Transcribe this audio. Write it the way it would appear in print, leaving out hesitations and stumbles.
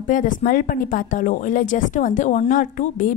போய் அதை ஸ்மெல் பண்ணி பார்த்தாலோ இல்லை ஜஸ்ட்டு வந்து 1 or 2 baby.